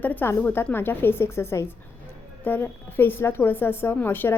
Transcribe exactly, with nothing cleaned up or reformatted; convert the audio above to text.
तर चालू होतात माझ्या फेस एक्सरसाइज. तर फेसला थोडंसं असं मॉइश्चरायझ.